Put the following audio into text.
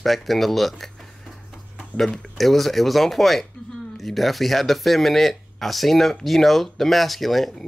Respecting the look. It was on point. You definitely had the feminine. I seen the, you know, the masculine.